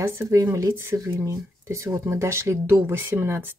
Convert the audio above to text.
Провязываем лицевыми. То есть вот мы дошли до 18.